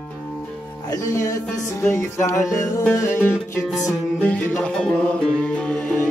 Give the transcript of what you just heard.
Ɛlya tezdayt ɛlay, yekk-d sennig leḥwari.